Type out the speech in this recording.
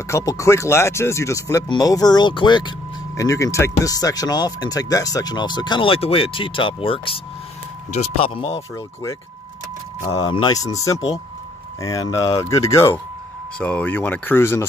A couple quick latches, you just flip them over real quick, and you can take this section off and take that section off. So kind of like the way a T-top works. Just pop them off real quick. Nice and simple and good to go. So you want to cruise in the